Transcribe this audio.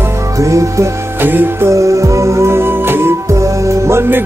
Creeper, creeper, creeper. Money.